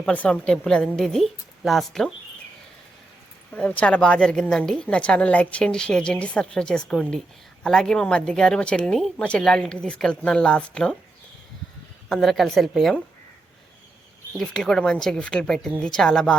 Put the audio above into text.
స్వామి temple అదండి ఇది. లాస్ట్లో చాలా బాగా జరిగిందండి. నా ఛానల్ లైక్ చేయండి, షేర్ చేయండి, సబ్స్క్రైబ్ చేసుకోండి. అలాగే మా మధ్య గారు మా చెల్లిని మా చెల్లాళ్ళ ఇంటికి తీసుకెళ్తున్నాను. లాస్ట్లో అందరూ కలిసి వెళ్ళిపోయాం. గిఫ్ట్లు కూడా మంచి గిఫ్ట్లు పెట్టింది, చాలా బాగా.